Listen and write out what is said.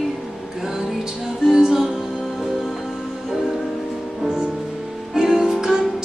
Got each other's arms. You've got.